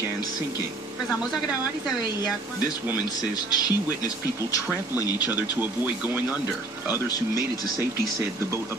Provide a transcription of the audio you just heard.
Began sinking. Empezamos a grabar y se veía. This woman says she witnessed people trampling each other to avoid going under. Others who made it to safety said the boat.